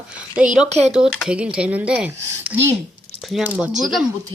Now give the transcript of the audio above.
네, 이렇게 해도 되긴 되는데 님, 그냥 멋지게. 그보단 못해.